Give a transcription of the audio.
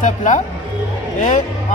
Plat et.